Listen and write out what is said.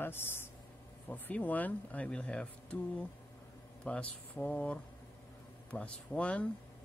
Plus for V1 I will have 2 plus 4 plus 1.